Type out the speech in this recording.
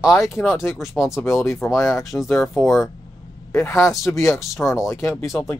I cannot take responsibility for my actions, therefore it has to be external. It can't be something